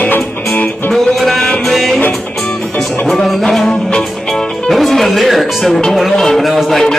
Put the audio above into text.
Know what I mean? It's a whole lot of love. Those are the lyrics that were going on when I was like